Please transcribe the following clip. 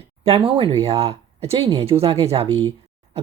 ပြိုင်ပွဲဝင်တွေဟာအကြိတ်အနယ်စူးစမ်းခဲ့ကြပြီး။